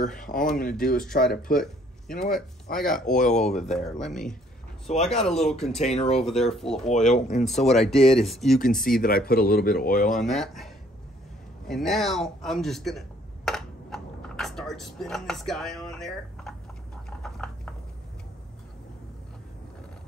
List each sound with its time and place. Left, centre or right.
0.2 s speech: left
2.7 s speech: left
4.0 s a man's voice: centre
4.8 s speech: left
5.2 s a man's voice: centre
6.9 s speech: left
7.6 s a man's voice: centre
8.8 s speech: left
10.2 s a man's voice: centre
13.5 s a sound: centre